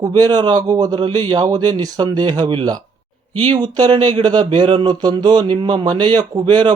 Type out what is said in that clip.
ಕುಬೇರರಾಗುವುದರಲ್ಲಿ ಯಾವುದೇ ನಿಸ್ಸಂದೇಹವಿಲ್ಲ. ಈ ಉತ್ತರಣೆ ಗಿಡದ ಬೇರನ್ನು ತಂದು ನಿಮ್ಮ ಮನೆಯ ಕುಬೇರ.